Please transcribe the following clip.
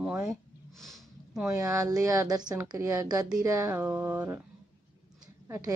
मोय आ लिया दर्शन करिया गादी रा। और अठे।